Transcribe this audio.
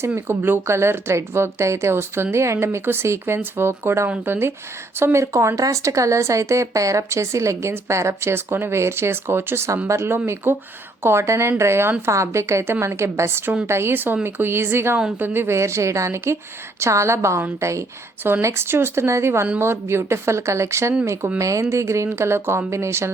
మీకు blue colour thread work అయితే వస్తుంది. అండ్ మీకు సీక్వెన్స్ వర్క్ కూడా ఉంటుంది. సో మీరు కాంట్రాస్ట్ కలర్స్ అయితే పేరప్ చేసి, leggings pair up చేసుకొని వేర్ చేసుకోవచ్చు. సమ్మర్లో మీకు cotton and rayon fabric అయితే మనకి బెస్ట్ ఉంటాయి. సో మీకు ఈజీగా ఉంటుంది వేర్ చేయడానికి, చాలా బాగుంటాయి. సో నెక్స్ట్ చూస్తున్నది one more beautiful collection. మీకు మెహందీ green colour combination.